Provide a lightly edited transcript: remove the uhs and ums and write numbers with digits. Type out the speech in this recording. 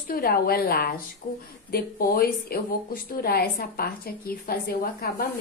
Costurar o elástico, depois eu vou costurar essa parte aqui, fazer o acabamento.